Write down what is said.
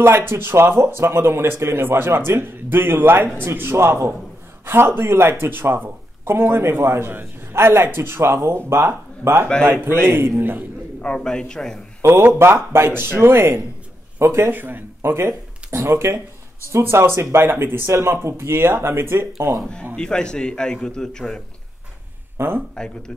Like to travel? Se pa mande moun èske li renmen vwayaje, m ap di, do you like to travel? How do you like to travel? Kòman ou renmen vwayaje? I like to travel by plane. Or by train. Or by train. Ok? Train. Ok? Ok? Tout sa ou se by n ap mete. Sèlman pou pye a, n ap mete on. If I say I go to trip, Huh? I go to.